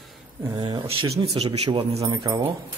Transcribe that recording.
Ościeżnicę, żeby się ładnie zamykało.